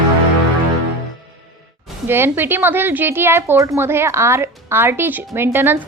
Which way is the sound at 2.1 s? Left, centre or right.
Right.